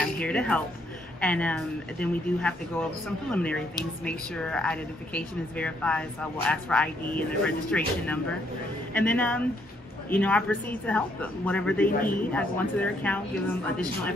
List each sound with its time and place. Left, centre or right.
0.0 s speech: centre
11.9 s a man's voice: left
12.2 s speech: centre